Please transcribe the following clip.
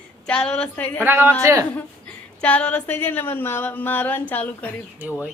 4 વર્ષ થઈ જાય. ફટાકા વાગશે. 4 વર્ષ થઈ જાય ને મને મારવાનું ચાલુ કર્યું. એવું હોય.